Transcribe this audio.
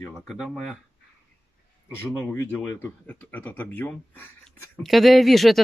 Когда моя жена увидела этот объем. Когда я вижу этот